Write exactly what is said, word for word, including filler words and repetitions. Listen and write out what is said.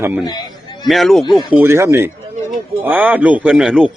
ทำมันนี่แม่ลูกลูกปูสิครับนี่ อ๋อลูกเพิ่นน่ะลูก